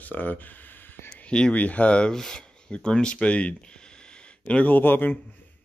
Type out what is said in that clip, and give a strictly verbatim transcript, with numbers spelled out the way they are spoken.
So here we have the GrimmSpeed intercooler piping.